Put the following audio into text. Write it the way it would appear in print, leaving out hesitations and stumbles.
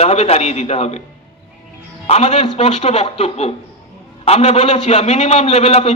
হবে, তাড়িয়ে দিতে হবে। আমাদের স্পষ্ট বক্তব্য, আমরা বলেছি minimum level of.